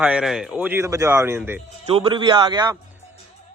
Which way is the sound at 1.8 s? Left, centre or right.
Right.